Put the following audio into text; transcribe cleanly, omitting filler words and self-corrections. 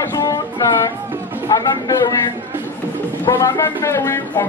Azụ na Ana Nnewi, from Ana Nnewi.